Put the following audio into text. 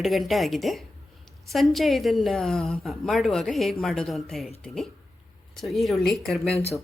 2 ಗಂಟೆ ಆಗಿದೆ. ಸಂಜೆ ಇದನ್ನು ಮಾಡುವಾಗ ಹೇಗೆ ಮಾಡೋದು ಅಂತ ಹೇಳ್ತೀನಿ. ಸೊ ಈರುಳ್ಳಿ, ಕರಿಬೇವಿನ ಸೊಪ್ಪು.